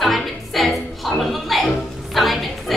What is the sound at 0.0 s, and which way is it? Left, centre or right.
Music, centre.